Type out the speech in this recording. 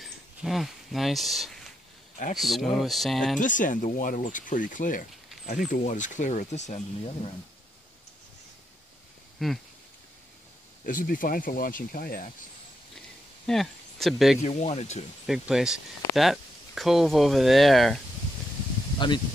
Oh, nice. Actually, smooth sand. At this end, the water looks pretty clear. I think the water's clearer at this end than the other end. This would be fine for launching kayaks. Yeah, it's a big, if you wanted to. Big place. That cove over there. I mean,